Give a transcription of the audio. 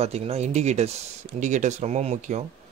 பார்த்தீங்கன்னா இண்டிகேட்டர்ஸ் ரொம்ப முக்கியம்.